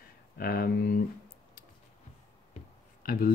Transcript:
I believe.